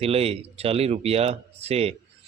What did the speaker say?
લઈ 40 રૂપિયા છે.